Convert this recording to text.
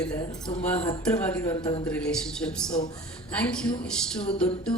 ಇದೆ, ತುಂಬ ಹತ್ತಿರವಾಗಿರುವಂಥ ಒಂದು relationship. So thank you ಇಷ್ಟು ದೊಡ್ಡ.